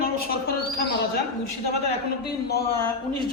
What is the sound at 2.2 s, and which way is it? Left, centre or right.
Speech, left.